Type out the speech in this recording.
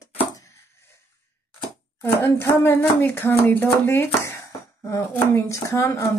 Ընդամենը մի քանի լոլիկ, ում ինչքան։